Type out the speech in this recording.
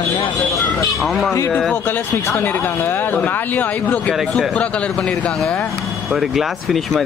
ஆமாங்க. 3 to 4 colours mix பண்ணிருக்காங்க. அது மேலேயும் ஐப்ரோ சூப்பரா கலர் பண்ணிருக்காங்க. ஒரு கிளாஸ் ஃபினிஷ் மாதிரி.